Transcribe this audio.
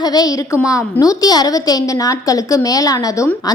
இருக்குமாம். 165 நாட்களுக்கு மேலானதும்.